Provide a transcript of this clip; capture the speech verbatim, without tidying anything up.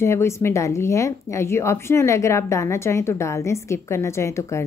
जो है वो इसमें डाली है। ये ऑप्शनल है, अगर आप डालना चाहें तो डाल दें, स्किप करना चाहें तो कर।